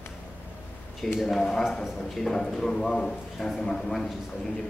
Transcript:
Cei de la Astra sau cei de la Petrolul au șanse matematice să ajunge.